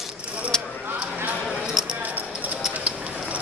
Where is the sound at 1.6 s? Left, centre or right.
Centre.